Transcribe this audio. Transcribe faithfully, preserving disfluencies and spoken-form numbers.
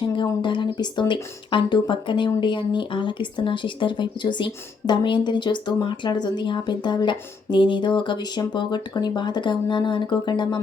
ఉండాలనిపిస్తుంది అంటూ పక్కనే ఉండి అన్నీ ఆలకిస్తున్న శశిధర్ వైపు చూసి దమయంతిని చూస్తూ మాట్లాడుతుంది ఆ పెద్దావిడ. నేనేదో ఒక విషయం పోగొట్టుకుని బాధగా ఉన్నాను అనుకోకుండా.